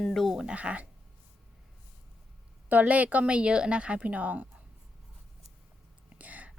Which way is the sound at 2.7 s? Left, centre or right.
Right.